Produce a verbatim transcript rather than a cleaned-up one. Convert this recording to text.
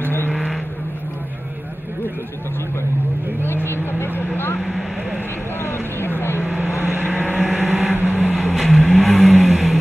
Duecentocinque. Duecento, no?